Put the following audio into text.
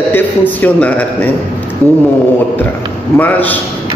Até funcionar, né? Uma ou outra, mas